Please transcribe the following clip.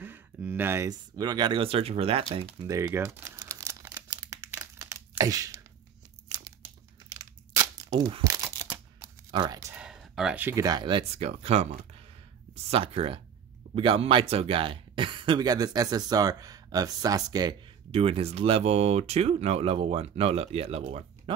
Nice. We don't got to go searching for that thing. There you go. Aish. Oof. All right. All right, Shikadai. Let's go. Come on. Sakura. We got Maito Guy. We got this SSR of Sasuke doing his level 2? No, level 1. No, yeah, level 1. No,